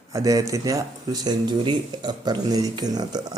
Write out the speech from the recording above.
അദ്ദേഹത്തിന്റെ ഒരു സെഞ്ചുറി പിറന്നിരിക്കുന്നത്.